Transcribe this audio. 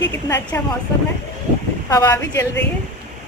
कितना अच्छा मौसम है, हवा भी चल रही है।